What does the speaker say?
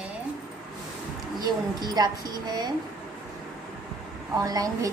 ये उनकी राखी है, ऑनलाइन भेज।